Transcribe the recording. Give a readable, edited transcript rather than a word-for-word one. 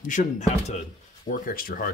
You shouldn't have to work extra hard.